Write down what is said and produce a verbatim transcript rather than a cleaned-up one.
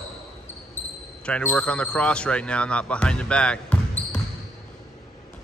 Trying to work on the cross right now, not behind the back.